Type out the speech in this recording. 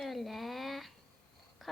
Şöyle.